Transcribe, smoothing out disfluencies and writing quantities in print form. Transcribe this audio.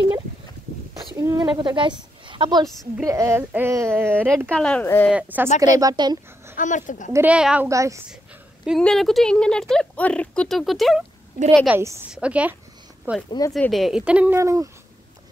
ഇങ്ങനെ ഇങ്ങനെ കുത്ത ഗൈസ്. അപ്പോൾ red colour subscribe button അമർത്തുക. ഗ്രേ ആവും ഗൈസ്. ഇങ്ങനെ കുത്തി ഇങ്ങനെ എടുത്ത് ഒരു കുത്തു കുത്തി grey guys. Okay, അപ്പോൾ ഇന്നത്തെ വീഡിയോ ഇത്ര തന്നെയാണ്.